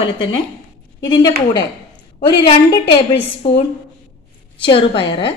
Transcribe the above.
അതുപോലെ തന്നെ ഇതിന്റെ കൂടെ ഒരു 2 ടേബിൾ സ്പൂൺ ചെറുപയർ.